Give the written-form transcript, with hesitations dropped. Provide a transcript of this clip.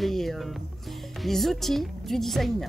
Les outils du design.